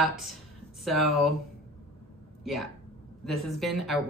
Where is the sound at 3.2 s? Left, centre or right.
Centre.